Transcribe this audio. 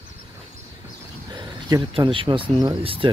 Gelip tanışmasını isterim.